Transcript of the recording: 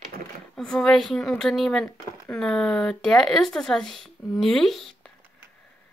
Und von welchem Unternehmen der ist, das weiß ich nicht.